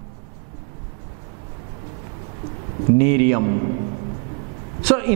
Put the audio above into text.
Nerium. So